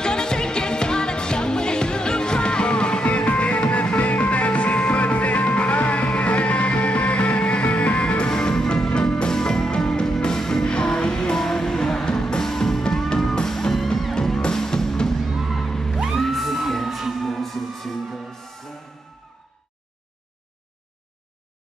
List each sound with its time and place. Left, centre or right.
0.0 s music: centre